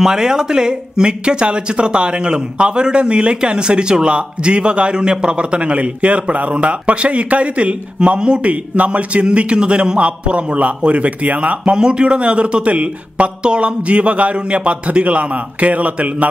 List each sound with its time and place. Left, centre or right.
0.0 s speech: centre; by 11.7 s right
11.7 s a man's voice: right